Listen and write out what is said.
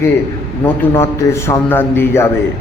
নতুনত্বের সন্ধান দিয়ে যাবে।